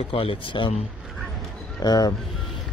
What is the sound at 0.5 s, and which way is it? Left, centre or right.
Speech, left.